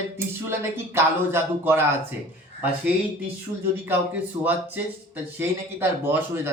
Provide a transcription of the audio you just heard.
ত্রিশূলে নাকি কালো জাদু করা আছে, বা সেই ত্রিশূল যদি কাউকে ছোঁয়াচ্ছে সেই নাকি তার বশ হয়ে যাচ্ছে।